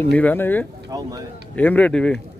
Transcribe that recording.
మీవేనా ఇవి? ఏం రేట్ ఇవి?